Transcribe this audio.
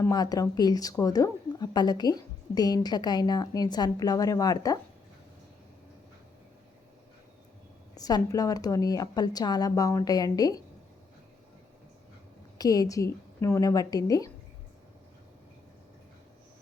మాత్రం పీల్చుకోదు అప్పలకి. దేంట్లకైనా నేను సన్ఫ్లవరే వాడతా. సన్ఫ్లవర్తోని అప్పలు చాలా బాగుంటాయండి. కేజీ నూనె పట్టింది.